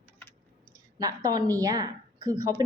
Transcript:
ณตอนนี้คือเขาเป็น